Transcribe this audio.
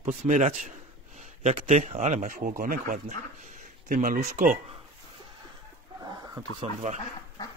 Posmyrać. Jak ty, ale masz łogonek ładny. Ty maluszko. A tu są dwa.